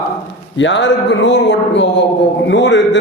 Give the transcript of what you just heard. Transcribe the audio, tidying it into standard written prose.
யாருக்கு 100.